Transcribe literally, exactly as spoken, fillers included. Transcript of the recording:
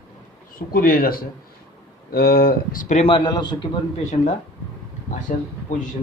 सुकू द्यायचं असं. स्प्रे मारलेला सुकेपर्यंत पेशंटला अशा पोझिशन.